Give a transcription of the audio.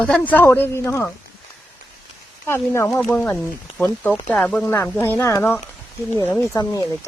ท่านเศร้าเด้พี่น้อง พาพี่น้องมาเบิ่งอันฝนตกจ้าเบิ่งน้ำอยู่ให้หน้าเนาะคลิปนี้ก็มีซ้ำนี่เลยจ้ะ